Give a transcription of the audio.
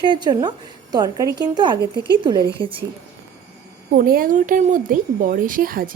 জন্য তরকারি কিন্তু আগে থেকেই তুলে রেখেছি। 10:45টার মধ্যেই বর এসে হাজির।